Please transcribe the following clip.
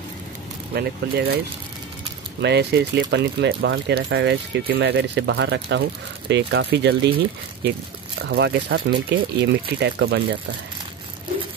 मैंने खोल लिया गाइस। मैंने इसे इसलिए पन्नी में बांध के रखा है गाइस क्योंकि मैं अगर इसे बाहर रखता हूँ तो ये काफ़ी जल्दी ही ये हवा के साथ मिलके ये मिट्टी टाइप का बन जाता है।